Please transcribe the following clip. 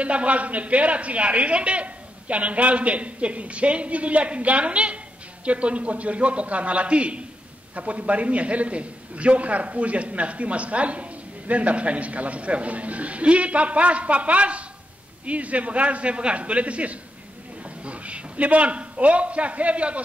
Δεν τα βγάζουν πέρα, τσιγαρίζονται και αναγκάζονται και την ξένη τη δουλειά την κάνουνε και το νοικοκυριό το κάνουν. Αλλά τι, θα πω την παροιμία, θέλετε, δυο καρπούζια στην αυτή μασχάλη, δεν τα πιάνεις καλά, σου φεύγουνε. Ή παπάς, παπάς, ή ζευγάς, ζευγάς. Δεν το λέτε εσείς; Λοιπόν, όποια φεύγει από το